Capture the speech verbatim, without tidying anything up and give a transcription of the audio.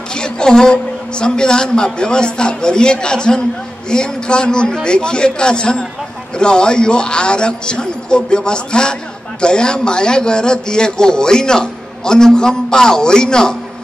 लेखिएको हो, संविधानमा व्यवस्था गरिएका छन्, ऐन कानुन लेखिएका छन् र यो आरक्षणको व्यवस्था दया माया गरेर दिएको होइन, अनुकम्पा होइन।